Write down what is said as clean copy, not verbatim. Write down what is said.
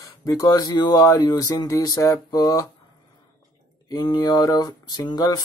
Because you are using this app in your single.